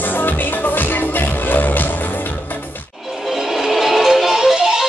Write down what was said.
Before you make it.